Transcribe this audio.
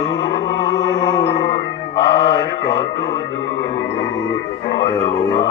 আর কত দূর বলো।